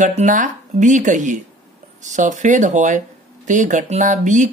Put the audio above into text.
ઘટના બી કહીએ. સફેદ હોય તે ઘટના બી.